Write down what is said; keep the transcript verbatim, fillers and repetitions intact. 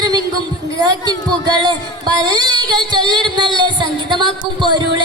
എങ്കും പങ്കിടാക്കിൻ പുകള് പള്ളികൾ ചൊല്ലിടും നല്ല സംഗീതമാക്കും പൊരുളെ.